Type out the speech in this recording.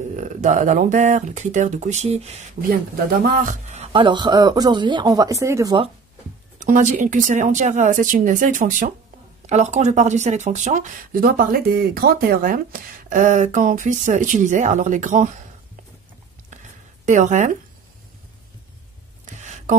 d'Alembert, le critère de Cauchy ou bien d'Hadamard. Alors aujourd'hui, on va essayer de voir. On a dit qu'une série entière, c'est une série de fonctions. Alors quand je parle d'une série de fonctions, je dois parler des grands théorèmes qu'on puisse utiliser. Alors les grands théorèmes qu'on